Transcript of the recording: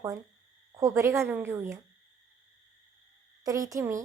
आपण खोबरे घालून घेऊया. तर इथे मी